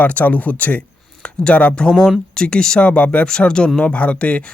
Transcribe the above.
চালু হচ্ছে। যারা ভ্রমণ, চিকিৎসা বা ব্যবসার জন্য ভারতে